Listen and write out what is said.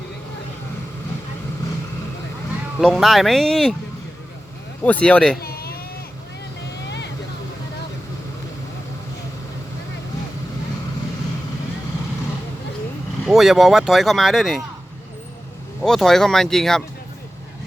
ลงได้ไหม โอ้เสียวดิ โอ้อย่าบอกว่าถอยเข้ามาด้วยนี่ โอ้ถอยเข้ามาจริงครับ